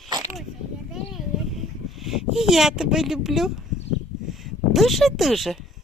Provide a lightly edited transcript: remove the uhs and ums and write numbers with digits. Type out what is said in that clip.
І я тебе люблю. Дуже-дуже.